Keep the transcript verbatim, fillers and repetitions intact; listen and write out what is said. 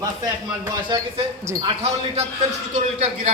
বাচ্চা এক মাস বয়স হয়ে গেছে, আঠারো লিটার থেকে সতেরো লিটার।